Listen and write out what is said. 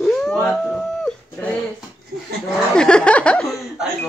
4, 3, 2, 1.